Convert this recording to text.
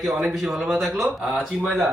অনেক বেশি ভালোবাসা থাকলো। চিন্ময় দা।